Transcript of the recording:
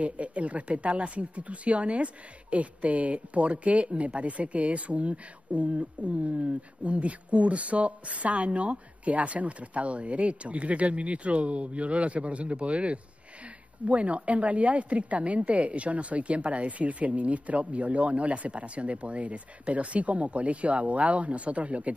El respetar las instituciones, porque me parece que es un discurso sano que hace a nuestro Estado de Derecho. ¿Y cree que el ministro violó la separación de poderes? Bueno, en realidad estrictamente yo no soy quien para decir si el ministro violó o no la separación de poderes, pero sí como colegio de abogados nosotros lo que